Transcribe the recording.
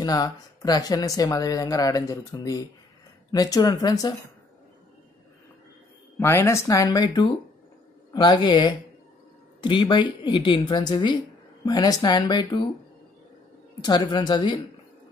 ఫ్రాక్షన్ని same అదే విధంగా రాయడం జరుగుతుంది. నెక్స్ట్ చూడండి ఫ్రెండ్స్, -9/2 అలాగే 3/18 ఫ్రెండ్స్. ఇది -9/2, సారీ ఫ్రెండ్స్, అది.